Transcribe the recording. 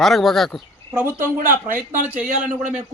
ప్రభుత్వం కూడా ప్రయత్నాలు చేయాలని కూడా మేము.